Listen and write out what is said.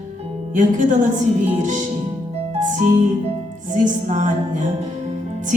Я кидала ці вірші, ці зізнання, ці.